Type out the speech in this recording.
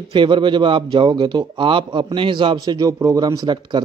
Favour पे जब आप जाओगे तो आप अपने हिसाब से जो प्रोग्राम सेलेक्ट कर।